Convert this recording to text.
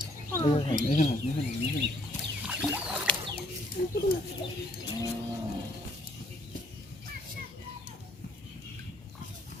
এখানে এখানে এখানে।